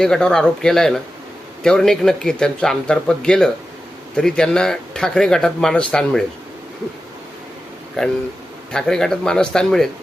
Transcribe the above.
गटावर आरोप केला आहे ना, त्यावर एक नक्की त्यांचं आमदारपद गेलं तरी त्यांना ठाकरे गटात मानस्थान मिळेल, कारण ठाकरे गटात मानस्थान मिळेल.